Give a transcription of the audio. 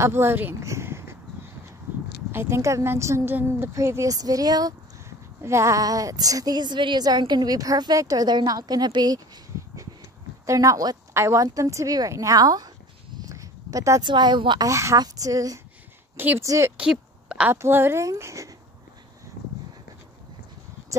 Uploading. I think I've mentioned in the previous video that these videos aren't going to be perfect, or they're not what I want them to be right now. But that's why I have to keep uploading.